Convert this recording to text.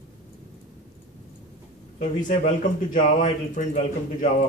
So if we say welcome to Java, it will print welcome to Java.